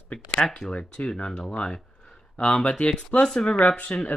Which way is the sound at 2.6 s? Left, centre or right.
Left.